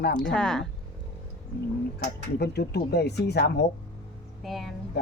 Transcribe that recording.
น้ำนี่ ค่ะ ครับนี่เพิ่นจุดธูปได้436 แม่น